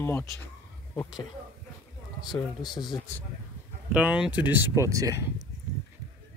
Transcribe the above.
Much. Okay, so this is it, down to this spot here.